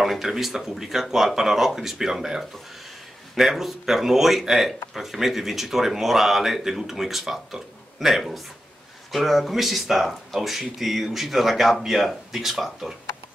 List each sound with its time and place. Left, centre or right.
0.0 s speech: centre